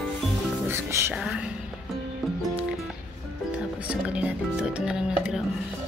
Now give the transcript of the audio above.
Close ko siya. Tapos, tanggalin natin ito. Ito na lang natira.